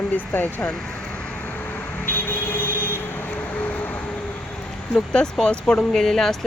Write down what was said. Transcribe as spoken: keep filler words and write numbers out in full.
दिसतंय छान. नुकताच पाऊस पडून गेलेला असल्या.